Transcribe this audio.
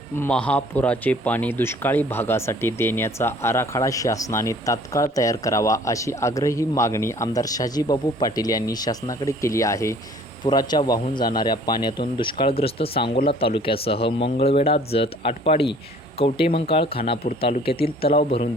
महापुराचे पाणी दुष्काळी भागासाठी देण्याचा आराखडा शासनाने तात्काळ तयार करावा, अशी आग्रही मागणी आमदार शहाजीबापू पाटील यांनी शासनाकडे केली आहे. पुराच्या वाहून जाणाऱ्या पाण्यातून दुष्काळग्रस्त सांगोला तालुक्यासह मंगळवेढा, जत, आटपाडी, कवठेमहांकाळ, खानापूर तालुक्यातील तलाव भरून.